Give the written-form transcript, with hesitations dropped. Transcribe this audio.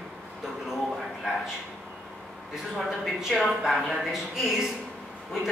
the globe at large. This is what the picture of Bangladesh is with.